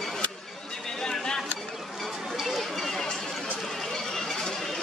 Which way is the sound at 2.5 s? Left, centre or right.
Centre.